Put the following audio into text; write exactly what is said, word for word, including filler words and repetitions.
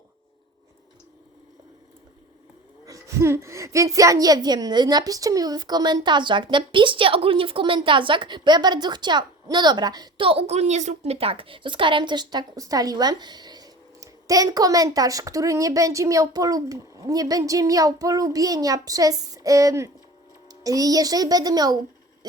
Więc ja nie wiem, napiszcie mi w komentarzach, napiszcie ogólnie w komentarzach, bo ja bardzo chciałam, no dobra, to ogólnie zróbmy tak, z Oskarem też tak ustaliłem. Ten komentarz, który nie będzie miał polub- nie będzie miał polubienia przez, ym, jeżeli będę miał